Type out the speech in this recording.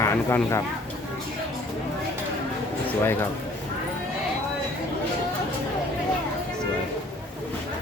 ารก่อนครับ สวยครับ สวย